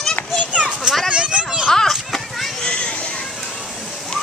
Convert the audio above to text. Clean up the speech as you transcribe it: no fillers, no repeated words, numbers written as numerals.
हमारा।